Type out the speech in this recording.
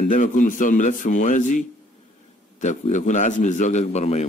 عندما يكون مستوى الملف موازي يكون عزم الازدواج أكبر ما يمكن.